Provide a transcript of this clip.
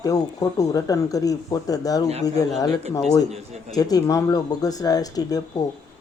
તેવું ખોટું રટન કરી પોતે દારૂ પીધેલ હાલતમાં હોય, જેથી મામલો બગસરા એસટી ડેપો.